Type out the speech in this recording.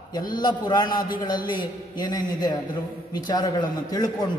ಎಲ್ಲ ಪುರಾಣಾದಿಗಳಲ್ಲಿ ಏನೇನಿದೆ ಅದರ ವಿಚಾರಗಳನ್ನು ತಿಳ್ಕೊಂಡು.